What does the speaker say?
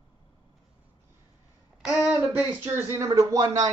And a base jersey number to 199.